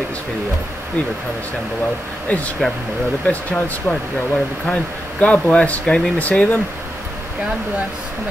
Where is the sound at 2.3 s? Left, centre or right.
Left.